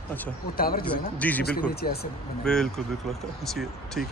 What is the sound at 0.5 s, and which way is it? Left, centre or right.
Speech, left.